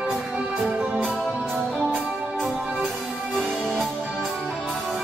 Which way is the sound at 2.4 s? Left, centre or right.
Centre.